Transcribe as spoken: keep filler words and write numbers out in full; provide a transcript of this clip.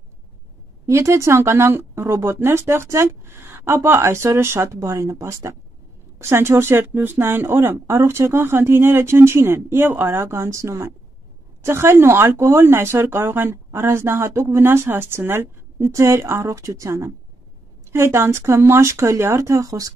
Եթե ցանկանաք ռոբոտներ ստեղծեք, ապա այսօրը շատ բարենպաստ է։ քսանչորսերորդ լուսնային օրը առողջական խնդիրները չնչին են և արագ անցնում են։ Ծխելն ու ալկոհոլն այսօր կարող են առանձնահատուկ վնաս հասցնել ձեր առողջությանը։ Հետանցքը, մաշկը, լյարդը, խոսքը։